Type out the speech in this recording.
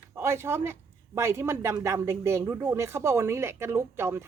ป้าอ้อยชอบเนี่ยใบที่มันดำๆแดงๆดุๆเนี่ยเขาบอกวันนี้แหละกระลุกจอม